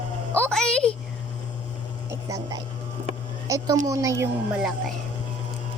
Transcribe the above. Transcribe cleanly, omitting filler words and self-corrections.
Okay! Wait lang, guys. Ito muna yung malaki.